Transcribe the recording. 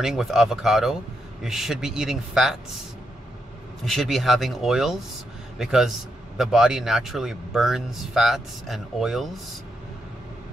With avocado. You should be eating fats. You should be having oils because the body naturally burns fats and oils.